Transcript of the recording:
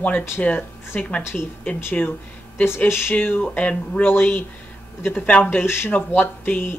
Wanted to sink my teeth into this issue and really get the foundation of what the